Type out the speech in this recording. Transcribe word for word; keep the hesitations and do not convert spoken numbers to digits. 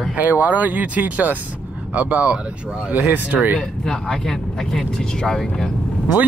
Hey, why don't you teach us about the history? No, I can't. I can't teach driving yet. What?